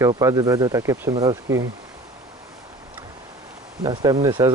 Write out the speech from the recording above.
Opady, będą takie przymrozki. Następny sezon.